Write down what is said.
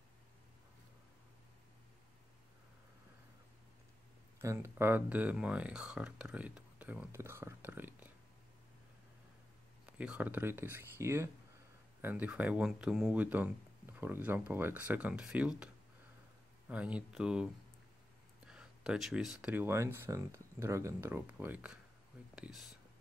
And add my heart rate, what I wanted, heart rate. Okay, heart rate is here, and if I want to move it on, for example, like second field, I need to touch these three lines and drag and drop like this.